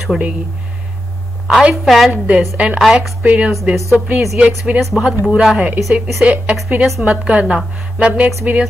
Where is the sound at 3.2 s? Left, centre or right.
Right.